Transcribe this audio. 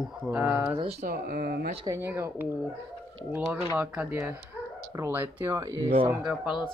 Zato što mačka je njega ulovila kad je proletio i samo ga je opalila.